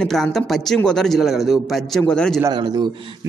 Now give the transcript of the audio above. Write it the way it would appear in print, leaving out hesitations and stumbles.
ప్రాంతం పశ్చిమ గోదావరి జిల్లాలో కలదు. పశ్చిమ గోదావరి జిల్లాలో కలదు.